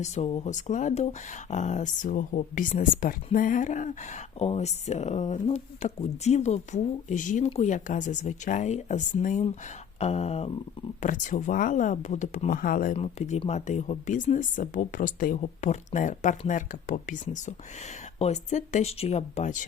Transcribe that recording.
Бізнесового складу, свого бізнес-партнера, ось, ну, таку ділову жінку, яка зазвичай з ним працювала або допомагала йому підіймати його бізнес, або просто його партнерка по бізнесу. Ось це те, що я бачила.